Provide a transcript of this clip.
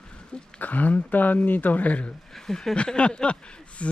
簡単に取れる。